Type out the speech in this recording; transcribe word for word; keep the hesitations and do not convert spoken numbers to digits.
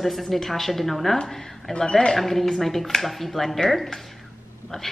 This is Natasha Denona. I love it. I'm gonna use my big fluffy blender. Love it.